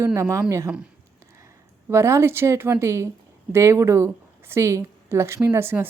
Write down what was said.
నమామ్యహం. వరాలు ఇచ్చేటువంటి దేవుడు శ్రీ లక్ష్మీ నరసింహ.